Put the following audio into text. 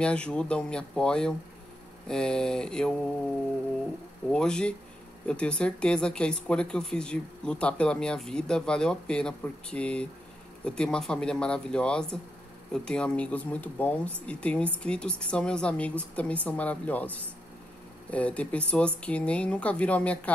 Ajudam, me apoiam. Hoje eu tenho certeza que a escolha que eu fiz de lutar pela minha vida valeu a pena, porque eu tenho uma família maravilhosa, eu tenho amigos muito bons e tenho inscritos que são meus amigos que também são maravilhosos. Tem pessoas que nem nunca viram a minha cara.